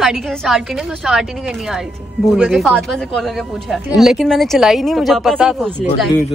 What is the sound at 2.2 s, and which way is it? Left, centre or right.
A woman's voice, centre.